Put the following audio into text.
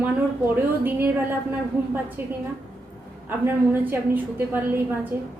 ঘুমানোর পরেও দিনের বেলা আপনার ঘুম পাচ্ছে কিনা, আপনার মনে হচ্ছে আপনি শুতে পারলেই বাঁচে।